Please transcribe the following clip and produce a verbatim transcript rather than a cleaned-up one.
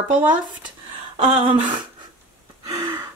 Left. Um,